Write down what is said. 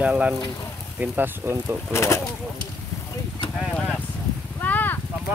Jalan pintas untuk keluar.